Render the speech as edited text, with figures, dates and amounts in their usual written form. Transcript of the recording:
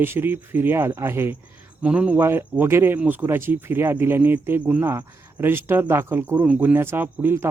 फिर्याद आहे म्हणून वगैरे मजकुराची फिर्याद दिल्याने ते गुन्हा रजिस्टर दाखल करून गुन्ह्याचा पुढील.